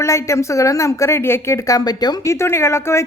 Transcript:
ഐറ്റംസുകളും നമുക്ക് റെഡിയാക്കി എടുക്കാൻ പറ്റും. ഈ തുണികളൊക്കെ.